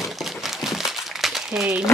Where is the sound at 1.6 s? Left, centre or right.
Centre.